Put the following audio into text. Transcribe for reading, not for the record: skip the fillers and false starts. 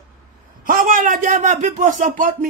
Ọ wa ladian, my people support me.